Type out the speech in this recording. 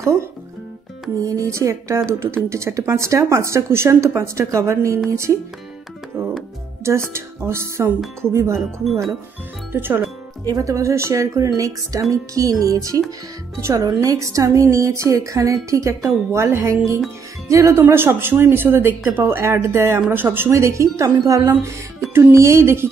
নিয়ে নিয়েছি একটা, দুটো, তিনটে, চারটে, পাঁচটা কুশন, তো পাঁচটা কভার নিয়ে নিয়েছি। তো জাস্ট অসম, খুবই ভালো, খুবই ভালো। তো চলো এবার তোমাদের সাথে শেয়ার করে নেক্সট আমি কি নিয়েছি। তো চলো নেক্সট আমি নিয়েছি এখানে ঠিক একটা ওয়াল হ্যাঙ্গিং, যেগুলো তোমরা সবসময় মিশোতে দেখতে পাও, অ্যাড দেয়, আমরা সবসময় দেখি। তো আমি ভাবলাম একটু নিয়েই দেখি।